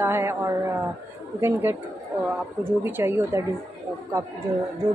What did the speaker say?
है और you can get आपको जो भी चाहिए होता है, आप जो।